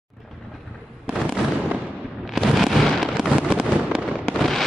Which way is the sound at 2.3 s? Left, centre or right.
Centre.